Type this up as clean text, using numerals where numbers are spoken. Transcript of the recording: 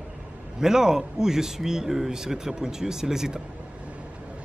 Mais là où je serai très pointueux, c'est les États.